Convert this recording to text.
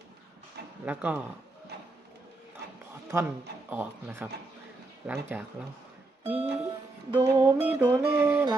แล้วก็ ท่อนออกนะครับ หลังจากเรา มีโดมีโดเลลา